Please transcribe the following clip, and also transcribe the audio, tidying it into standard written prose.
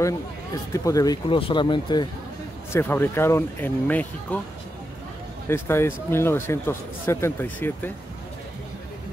Este tipo de vehículos solamente se fabricaron en México. Esta es 1977.